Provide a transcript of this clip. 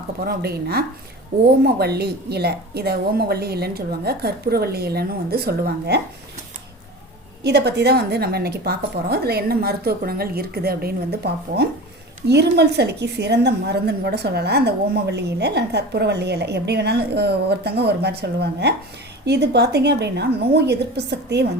பார்க்க போகிறோம் அப்படின்னா ஓமவல்லி இலை. இதை ஓமவல்லி இலைன்னு சொல்லுவாங்க, கற்பூரவல்லி இலைன்னு வந்து சொல்லுவாங்க. இதை பற்றி தான் வந்து நம்ம இன்றைக்கி பார்க்க போகிறோம். இதில் என்ன மருத்துவ குணங்கள் இருக்குது அப்படின்னு வந்து பார்ப்போம். இருமல் சளிக்கு சிறந்த மருந்துன்னு கூட சொல்லலாம் அந்த ஓமவல்லி இலை, இல்லை கற்பூரவல்லி இலை, எப்படி வேணாலும் ஒருத்தங்க ஒரு மாதிரி சொல்லுவாங்க. இது பார்த்திங்க அப்படின்னா நோய் எதிர்ப்பு சக்தியை வந்து